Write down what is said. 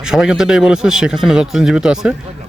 সবাই কিন্তু এটাই বলেছে, শেখ হাসিনা যতদিন জীবিত আছে।